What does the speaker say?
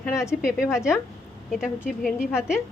এখানে আছে পেঁপে ভাজা, এটা হচ্ছে ভেন্ডি ভাতে।